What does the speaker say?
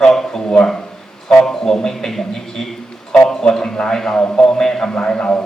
ครอบครัว ครอบครัวไม่เป็นอย่างที่คิด ครอบครัวทำร้ายเรา พ่อแม่ทำร้ายเรา